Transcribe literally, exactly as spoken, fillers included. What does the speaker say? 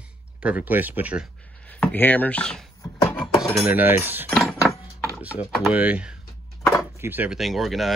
Perfect place to put your, your hammers. Sit in there nice. This up the way. Keeps everything organized.